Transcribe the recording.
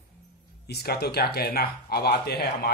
इसका तो क्या कहना। अब आते हैं हमारे।